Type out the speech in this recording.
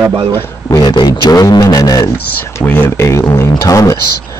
By the way. We have a Joey Menendez. We have a Lane Thomas.